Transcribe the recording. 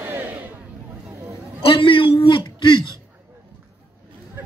Omiyo wuok tich.